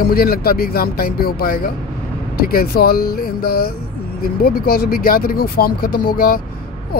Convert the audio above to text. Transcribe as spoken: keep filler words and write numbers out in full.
मुझे नहीं लगता अभी एग्ज़ाम टाइम पे हो पाएगा, ठीक है। It's all in the limbo because अभी ग्यारह तारीख को फॉर्म ख़त्म होगा।